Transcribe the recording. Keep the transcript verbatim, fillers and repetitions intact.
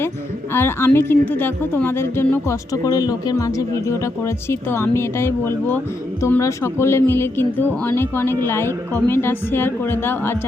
আর আমি কিন্তু দেখো তোমাদের জন্য কষ্ট করে লোকের মাঝে ভিডিওটা করেছি, তো আমি এটাই বলবো তোমরা সকলে মিলে কিন্তু অনেক অনেক লাইক, কমেন্ট আর শেয়ার করে দাও। আর।